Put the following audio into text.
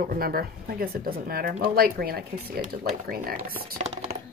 Don't remember. I guess it doesn't matter. Oh, light green. I can see I did light green next.